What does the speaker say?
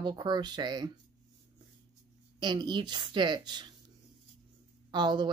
Crochet in each stitch all the